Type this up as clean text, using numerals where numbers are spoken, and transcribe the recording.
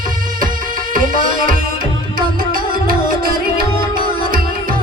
મારી મમતાનો દરિયો મારી.